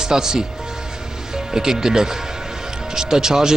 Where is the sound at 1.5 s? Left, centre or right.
Centre.